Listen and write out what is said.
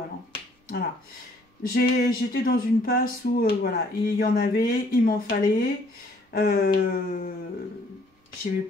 Voilà. J'étais dans une passe où voilà, il y en avait, il m'en fallait. J'aimais